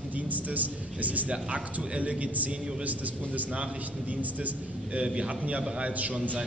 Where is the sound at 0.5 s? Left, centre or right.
Right.